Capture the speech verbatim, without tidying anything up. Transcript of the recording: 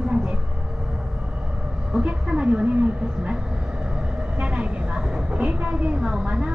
です。お客様にお願いいたします。車内では携帯電話をマナー。